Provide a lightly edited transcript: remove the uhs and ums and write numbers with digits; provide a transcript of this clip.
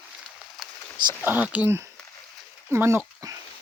Sa aking manok.